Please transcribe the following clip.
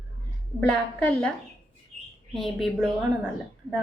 Black അല്ല, navy blue ആണ് നല്ല.